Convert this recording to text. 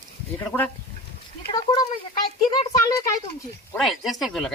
इकडे कुठं? इकडं कुठं म्हणजे काय तिघट चालू आहे काय तुमची? कुठं आहे? दिसतंय का तुला?